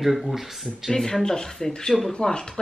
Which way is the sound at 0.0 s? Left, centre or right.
Centre.